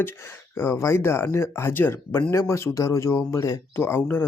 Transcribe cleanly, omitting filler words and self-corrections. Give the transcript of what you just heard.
વાયદા અને હાજર બંનેમાં સુધારો જોવા મળે તો આવનારા.